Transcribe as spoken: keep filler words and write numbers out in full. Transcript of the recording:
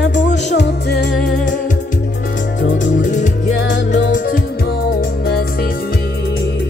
Un beau chanteur, ton doux regard lentement m'a séduit.